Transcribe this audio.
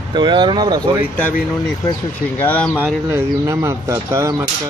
Te voy a dar un abrazo. Ahorita vino un hijo de su chingada madre, le di una maltratada marca.